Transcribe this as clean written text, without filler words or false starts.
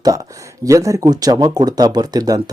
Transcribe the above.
ಎಲ್ಲರಿಗೂ ಚಮ ಕೊಡ್ತಾ ಬರ್ತಿದ್ದಂಥ.